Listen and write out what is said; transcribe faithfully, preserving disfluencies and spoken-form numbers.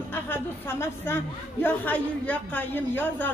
Ahadu samadsan, yo hayyul yo qayyum yo.